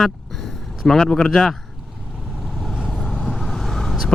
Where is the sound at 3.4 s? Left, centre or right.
Centre.